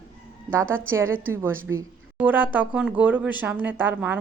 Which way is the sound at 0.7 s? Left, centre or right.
Centre.